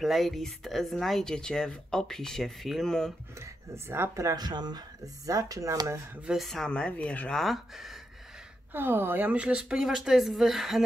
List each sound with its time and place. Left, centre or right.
0.0 s speech: centre
3.3 s speech: right
4.1 s speech: right
6.3 s speech: centre
6.7 s speech: left
7.3 s speech: centre
8.7 s speech: right
9.3 s speech: centre